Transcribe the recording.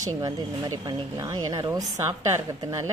வந்து இந்த மாதிரி பண்ணிக்கலாம். ஏன்னா ரோஸ் சாஃப்டாக இருக்கிறதுனால.